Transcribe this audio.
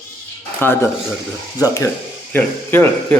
हा, धर धर धर, जा, खेळ खेळ खेळ खेळ.